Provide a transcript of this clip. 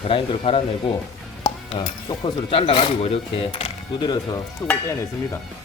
그라인더로 갈아내고 쇼컷으로 잘라가지고 이렇게 두드려서 축을 빼냈습니다.